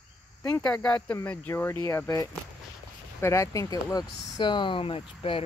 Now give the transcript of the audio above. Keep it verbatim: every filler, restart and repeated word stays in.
I think I got the majority of it, but I think it looks so much better.